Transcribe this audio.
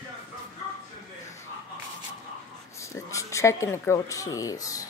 So let's check in the grilled cheese.